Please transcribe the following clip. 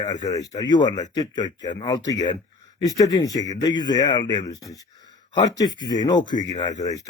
Arkadaşlar. Yuvarlak, dikdörtgen, altıgen, istediğiniz şekilde yüzeye ayarlayabilirsiniz. Hard disk yüzeyini okuyor yine arkadaşlar.